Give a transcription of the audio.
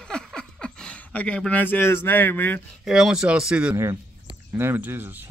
I can't pronounce his name, man. Here, I want y'all to see this here. In the name of Jesus.